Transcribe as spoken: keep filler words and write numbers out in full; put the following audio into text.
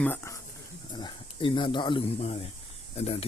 အိမ်သာတော့အလူမှားတယ်အဲ့ဒါ။